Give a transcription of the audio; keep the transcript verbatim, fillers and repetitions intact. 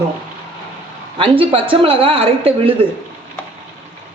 அஞ்சு பச்சை மிளகாய் அரைத்த விழுது.